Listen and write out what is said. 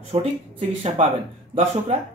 সঠিক চিকিৎসা পাবেন। দর্শকরা,